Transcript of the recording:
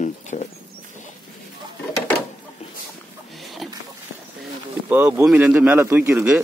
சரி. இப்போ பூமியிலேருந்து மேலே தூக்கியிருக்கு.